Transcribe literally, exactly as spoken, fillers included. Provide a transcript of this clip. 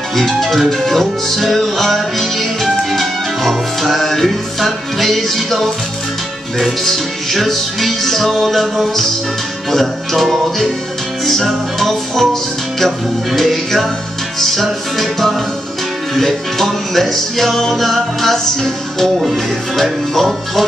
Ils peuvent donc se rhabiller. Enfin une femme présidente, même si je suis en avance. On attendait ça en France, car vous les gars, ça le fait pas. Les promesses, y en a assez, on est vraiment trop.